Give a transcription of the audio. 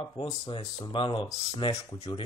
A posle su malo Snešku Đurišić.